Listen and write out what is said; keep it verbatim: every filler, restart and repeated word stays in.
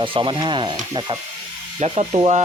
สองพันห้าร้อยนะครับ แล้วก็ตัว